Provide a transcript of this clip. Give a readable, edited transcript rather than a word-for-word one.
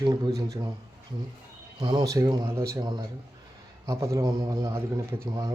పూజించడం, మానవ సేవ మాధవ సేవ అన్నారు. ఆపదలో ఉన్న వాళ్ళని ఆదుకునే ప్రతి మానవుడు.